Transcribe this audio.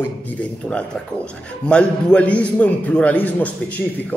Divento un'altra cosa. Ma il dualismo è un pluralismo specifico.